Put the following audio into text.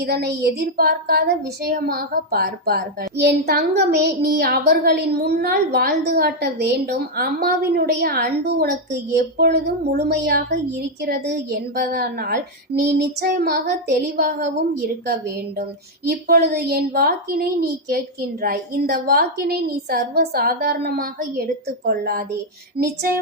இதனை எதிர்பார்க்காத விஷயமாக பார்ப்பார்கள். என் தங்கமே, நீ அவர்களின் முன்னால் வாழ்ந்து காட்ட வேண்டும். அம்மாவினுடைய அன்பு உனக்கு எப்பொழுதும் முழுமையாக இருக்கிறது என்பதனால் நீ நிச்சயமாக தெளிவாகவும் இருக்க வேண்டும். இப்பொழுது என் வாக்கினை நீ கேட்கின்றாய். இந்த வாக்கினை நீ சர்வ சாதாரணமாக எடுத்துக்கொள்ளாதே. நிச்சயம்.